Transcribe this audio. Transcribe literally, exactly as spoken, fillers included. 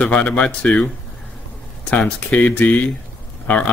Divided by two times K D, our